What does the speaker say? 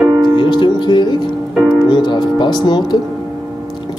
Die erste Umkehrung, unten einfach Bassnote.